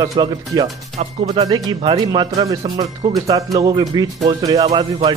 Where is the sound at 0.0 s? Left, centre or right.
Centre.